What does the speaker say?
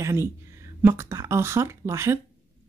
يعني مقطع آخر. لاحظ.